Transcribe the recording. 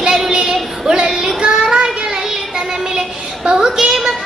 അരുളിലെ ഉളല്ല് കാറായളല്ല് തനമിലെ ബഹുകേമ.